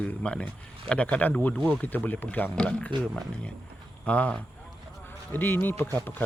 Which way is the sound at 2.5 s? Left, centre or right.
Centre.